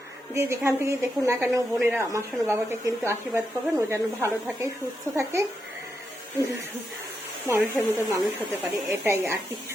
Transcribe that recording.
যে যেখান থেকেই দেখুন না কেন বোনেরা, আমার সোনা বাবাকে কিন্তু আশীর্বাদ করবেন, ও যেন ভালো থাকে, সুস্থ থাকে, মানুষের মতো মানুষ হতে পারে, এটাই আর কিছু।